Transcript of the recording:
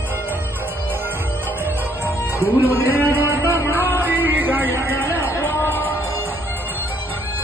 ગુરુદેવ તમારી જય જય.